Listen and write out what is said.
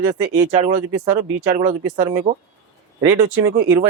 చేస్తే ఏ చార్ట్ కూడా చూపిస్తారు, బి చార్ట్ కూడా చూపిస్తారు మీకు. రేట్ వచ్చి మీకు 20.